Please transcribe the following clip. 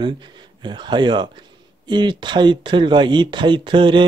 하여 1 타이틀과 2 타이틀의.